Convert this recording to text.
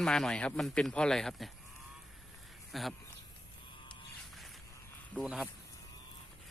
มาหน่อยครับ มันเป็นเพราะอะไรครับเนี่ย นะครับ ดูนะครับ